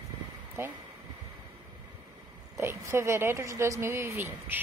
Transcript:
Tem? Tem. Fevereiro de 2020.